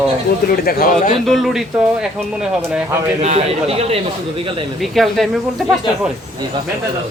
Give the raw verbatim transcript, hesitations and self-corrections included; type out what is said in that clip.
তন্দুর রুটি খাওয়া যায়। তন্দুর লুড়ি তো এখন মনে হবে না, এখন বিকাল টাইমে, শুধু বিকাল টাইমে। বিকাল টাইমে বলতে পাঁচটার পরে।